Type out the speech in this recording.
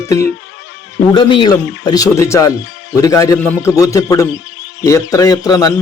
ഉടനീളം പരിശോധിച്ചാൽ ഒരു കാര്യം നമുക്ക് ബോധ്യപ്പെടും. എത്രയെത്ര നന്മ.